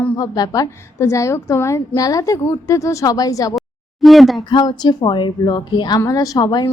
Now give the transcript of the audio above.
অসম্ভব ব্যাপার। তো যাই হোক, তোমার মেলাতে ঘুরতে তো সবাই যাব। গিয়ে দেখা হচ্ছে পরের ব্লগে। আমরা সবাই।